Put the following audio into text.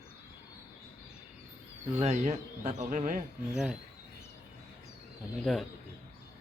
อะไรอะตัดออกได้ไหม ไม่ได้ ตัดไม่ได้